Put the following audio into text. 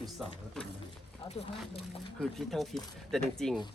จุดสองและจุดหนึ่ง อ๋อจุดข้างล่างตรงนี้ คือทิศทั้งทิศแต่จริงๆ